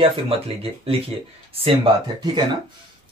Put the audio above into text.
या फिर मत लिखिए, सेम बात है, ठीक है ना।